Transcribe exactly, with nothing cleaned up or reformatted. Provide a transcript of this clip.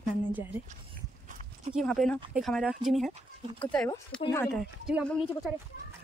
नहाने जा रहे, क्योंकि वहाँ पे ना एक हमारा जिमी है, कुत्ता है, वो उसको ना आता है। जी, हम लोग नीचे बहुत सारे।